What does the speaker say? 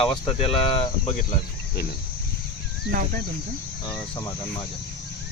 वाजता त्याला बघितला. नाव काय तुमचं? समाधान महाजन.